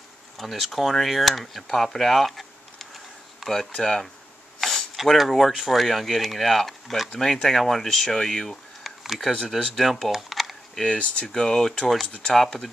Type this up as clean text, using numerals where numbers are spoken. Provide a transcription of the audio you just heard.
on this corner here and pop it out. But whatever works for you on getting it out. But the main thing I wanted to show you, because of this dimple, is to go towards the top of the